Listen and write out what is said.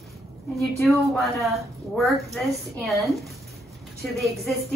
And you do want to work this in to the existing.